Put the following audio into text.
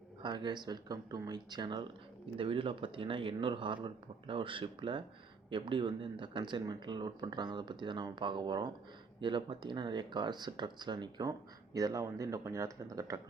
Hi guys, welcome to my channel. இந்த வீடியோவில் பார்த்தீங்கன்னா எண்ணூர் ஹார்பர் போர்ட்டில் ஒரு ஷிப்பில் எப்படி வந்து இந்த கன்சைன்மெண்ட்டில் லோட் பண்ணுறாங்க, அதை பற்றி தான் நம்ம பார்க்க போகிறோம். இதில் பார்த்தீங்கன்னா நிறைய கார்ஸ், ட்ரக்ஸ்லாம் நிற்கும். இதெல்லாம் வந்து இன்னும் கொஞ்ச நேரத்தில் இந்த ட்ரக்.